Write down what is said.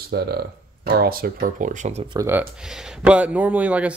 that are also purple or something for that. But normally, like I